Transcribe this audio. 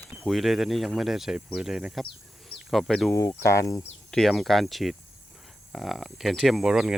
ปุ๋ยเลยตอนนี้ยังไม่ได้ใส่ปุ๋ยเลยนะครับ ก็ไปดูการเตรียมการฉีด แคลเซียมโบรอนกัน